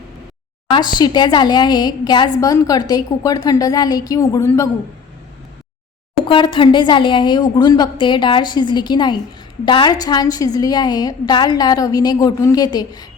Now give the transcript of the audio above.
5 शिट्या झाल्या आहे. गॅस बंद करते. कुकर थंड झाले की उघडून बघू. कुकर थंड झाले आहे. उघडून बघते डाळ शिजली की नाही. डाळ छान शिजली आहे. डाळला रवीने घोटून घेते.